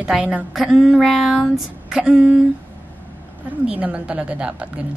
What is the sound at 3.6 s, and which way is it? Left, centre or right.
A woman's voice, centre.